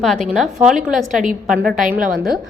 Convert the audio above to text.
பார்த்தீங்கன்னா follicular study பண்ணுற டைமில் வந்து.